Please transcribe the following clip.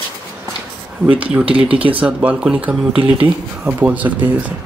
With utility के साथ, balcony कम utility आप बोल सकते हैं इसे।